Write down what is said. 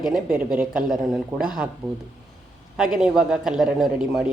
ಹಾಗೆಯೇ ಬೇರೆ ಬೇರೆ ಕಲ್ಲರನ್ನು ಕೂಡ ಹಾಕ್ಬೋದು. ಹಾಗೆಯೇ ಇವಾಗ ಕಲ್ಲರನ್ನು ರೆಡಿ ಮಾಡಿ.